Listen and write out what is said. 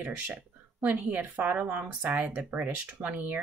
Leadership when he had fought alongside the British 20 years.